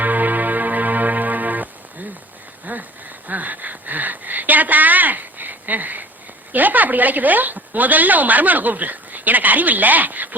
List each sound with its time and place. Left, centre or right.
0.0 s music: right
2.7 s a sound: right
6.5 s speech: right